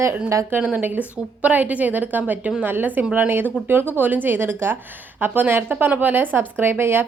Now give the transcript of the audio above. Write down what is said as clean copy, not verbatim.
ഉണ്ടാക്കുകയാണെന്നുണ്ടെങ്കിൽ സൂപ്പറായിട്ട് ചെയ്തെടുക്കാൻ പറ്റും. നല്ല സിമ്പിളാണ്, ഏത് കുട്ടികൾക്ക് പോലും ചെയ്തെടുക്കുക. അപ്പോൾ നേരത്തെ പറഞ്ഞ പോലെ സബ്സ്ക്രൈബ് ചെയ്യുക.